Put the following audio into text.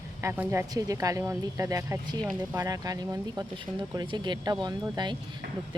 এখন যাচ্ছি, এই যে কালী মন্দিরটা দেখাচ্ছি, আমাদের পাড়ার কালী মন্দির কত সুন্দর করেছে। গেটটা বন্ধ তাই ঢুকতে।